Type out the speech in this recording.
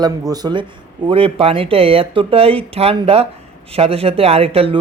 গোসলে। ওরে পানিটা এতটাই ঠান্ডা, সাথে সাথে আরেকটা।